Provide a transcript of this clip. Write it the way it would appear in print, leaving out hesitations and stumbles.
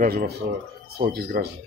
В своето изграждане.